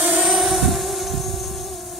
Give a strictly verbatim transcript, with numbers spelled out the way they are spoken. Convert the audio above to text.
(no speech)